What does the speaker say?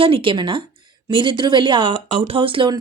నీకేమైనా? మీరిద్దరూ వెళ్ళి ఆ అవుట్ హౌస్లో.